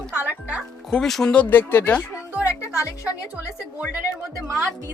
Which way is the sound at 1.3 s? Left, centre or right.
Left.